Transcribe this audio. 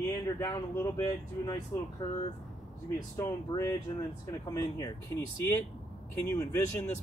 Meander down a little bit, do a nice little curve. There's gonna be a stone bridge, and then it's gonna come in here. Can you see it? Can you envision this?